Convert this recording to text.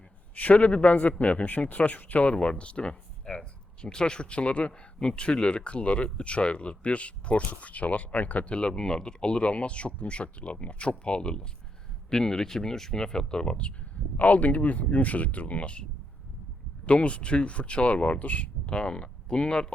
Şöyle bir benzetme yapayım. Şimdi tıraş fırçaları vardır, değil mi? Evet. Şimdi tıraş fırçalarının tüyleri, kılları üçe ayrılır. Bir, porsuk fırçalar. En kaliteliler bunlardır. Alır almaz çok yumuşaktırlar bunlar. Çok pahalıdırlar. 1000 lira, 2000 lira, 3000 lira fiyatları vardır. Aldığın gibi yumuşacıktır bunlar. Domuz tüy fırçalar vardır. Tamam mı? Bunlar